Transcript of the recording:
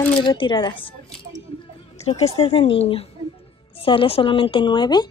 Muy retiradas. Creo que este es de niño. Sale solamente 9.